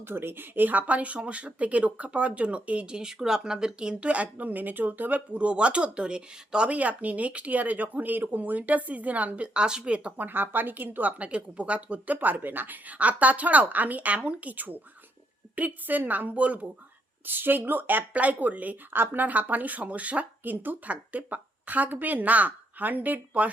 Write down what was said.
ধরে। এই হাঁপানির সমস্যা থেকে রক্ষা পাওয়ার জন্য এই জিনিসগুলো আপনাদের কিন্তু একদম মেনে চলতে হবে পুরো বছর ধরে। তবেই আপনি নেক্সট ইয়ারে যখন এইরকম উইন্টার সিজন আসবে, তখন হাঁপানি কিন্তু আপনাকে কুপোকাত করতে পারবে না। আর তাছাড়াও আমি এমন কিছু ট্রিক্সের নাম বলবো, সেগুলো অ্যাপ্লাই করলে আপনার হাঁপানির সমস্যা কিন্তু থাকবে না 100%।